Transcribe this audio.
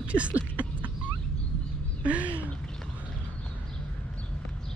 Just look at that.